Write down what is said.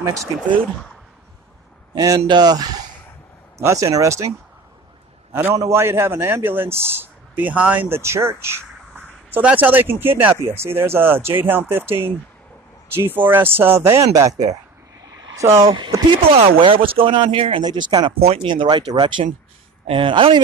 Mexican food. And that's interesting. I don't know why you'd have an ambulance behind the church. So that's how they can kidnap you. See, there's a Jade Helm 15 G4S van back there. So the people are aware of what's going on here, and they just kind of point me in the right direction. And I don't even